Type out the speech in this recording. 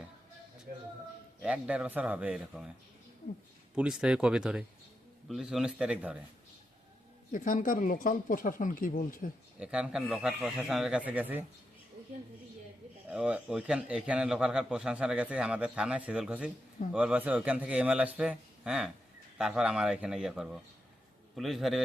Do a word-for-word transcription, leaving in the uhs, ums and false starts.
এক দেড় বছর হবে এরকম। পুলিশ তাকে কবে ধরে? পুলিশ উনিশ তারিখ ধরে। এখানকার লোকাল প্রশাসন কি বলছে? এখানকার লোকাল প্রশাসনের কাছে গেছি, ও- ওইখান এখানে লোকাল প্রশাসনের কাছে, আমাদের থানায় শীতলকুচি, ওর বলছে ওইখান থেকে এমএল আসবে, হ্যাঁ, তারপর আমার এখানে ইয়ে করবো। Police very.